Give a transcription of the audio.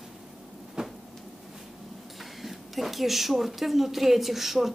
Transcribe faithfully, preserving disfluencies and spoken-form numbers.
Такие шорты. Внутри этих шорт.